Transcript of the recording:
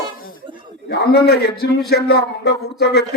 యాన్నన్నా exhibition లో ముండ కూర్చోబెట్టి.